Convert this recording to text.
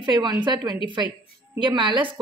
5 ones are 25. இங்கே மேலே.